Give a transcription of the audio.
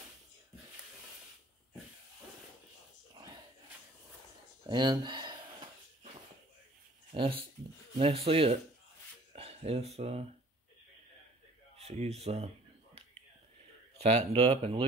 And that's it. It's she's tightened up and loose.